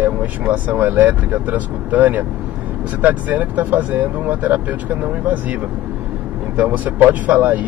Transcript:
Uma estimulação elétrica transcutânea, você está dizendo que está fazendo uma terapêutica não invasiva. Então você pode falar